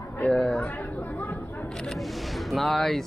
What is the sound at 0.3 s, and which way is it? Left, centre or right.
Chatter, centre.